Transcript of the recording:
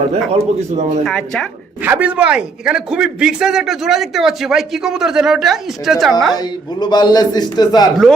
পারবে, অল্প কিছু দাম। আচ্ছা হাফিজ ভাই, এখানে খুবই বিগ সাইজ একটা জোড়া দেখতে পাচ্ছি ভাই, কি কবুতর যেন ওটা? স্ট্রেচার না? Blue বারলেস stretcher. ব্লু।